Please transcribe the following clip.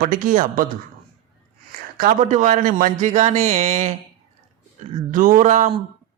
ఎప్పటికీ అబ్బదు. కాబట్టి వారిని మంచిగానే దూరం.